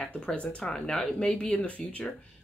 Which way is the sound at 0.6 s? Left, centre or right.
Centre.